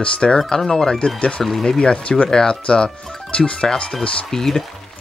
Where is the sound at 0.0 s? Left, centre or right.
Left.